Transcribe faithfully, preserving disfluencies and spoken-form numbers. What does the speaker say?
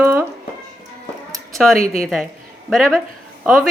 છ રીતે થાય, બરાબર? હવે.